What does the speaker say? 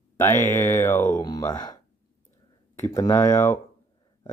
Bam! Keep an eye out.